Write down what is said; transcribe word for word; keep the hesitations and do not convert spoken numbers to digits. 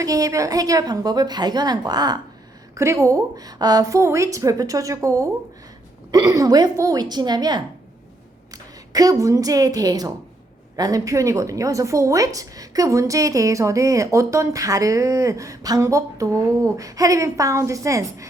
해결, 해결 방법을 발견한 거야. 그리고 어, for which 별표 쳐주고 왜 for which냐면 그 문제에 대해서 라는 표현이거든요. 그래서 for which 그 문제에 대해서는 어떤 다른 방법도 had been found since.